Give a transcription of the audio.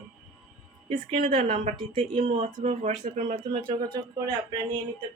স্ক্রিনে দেওয়া নাম্বারটিতে ইমো অথবা হোয়াটসঅ্যাপের মাধ্যমে যোগাযোগ করে আপনারা নিয়ে নিতে।